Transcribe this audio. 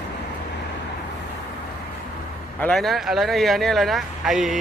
อะไรนะอะไรนะเฮียนี่อะไรนะไอ